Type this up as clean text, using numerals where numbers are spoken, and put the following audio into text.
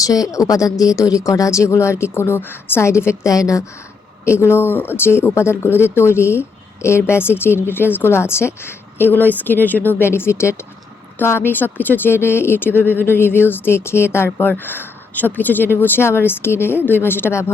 উপাদান দিয়ে তৈরি করা, যেগুলো আর কি কোনো সাইড এফেক্ট দেয় না। এগুলো যে উপাদানগুলো দিয়ে তৈরি, এর বেসিক যে ইনগ্রিডিয়েন্টসগুলো আছে, এগুলো স্কিনের জন্য বেনিফিটেড। তো আমি সব কিছু জেনে, ইউটিউবের বিভিন্ন রিভিউজ দেখে, তারপর সব কিছু জেনে বুঝে আমার স্কিনে 2 মাস এটা ব্যবহার।